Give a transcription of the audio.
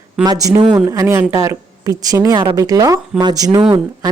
మజ్నూన్ అని అంటారు. పిచ్చిని అరబిక్లో మజ్నూన్.